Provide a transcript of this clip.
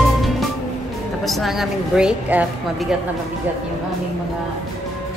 Tapos na ang aming break at mabigat na mabigat yung aming mga